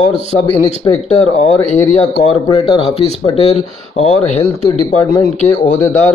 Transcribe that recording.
और sub inspector और area corporator Hafeez Patel और हेल्थ डिपार्टमेंट के ओहदेदार।